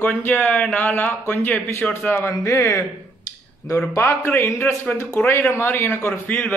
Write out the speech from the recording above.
கொஞ்ச நாளாக கொஞ்சம் எபிசோட்ஸாக வந்து இந்த ஒரு பார்க்குற இன்ட்ரெஸ்ட் வந்து குறையிற மாதிரி எனக்கு ஒரு ஃபீல்.